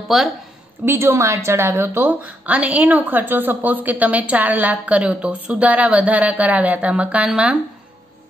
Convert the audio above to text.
ઉપર બીજો માળ ચડાવ્યો હતો અને એનો ખર્ચો સપોઝ કે તમે 4 લાખ કર્યો હતો, સુધારા વધારા કરાવ્યા હતા મકાનમાં.